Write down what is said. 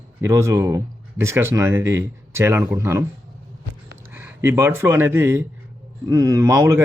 ఈరోజు డిస్కషన్ అనేది చేయాలనుకుంటున్నాను. ఈ బర్డ్ ఫ్లూ అనేది మామూలుగా.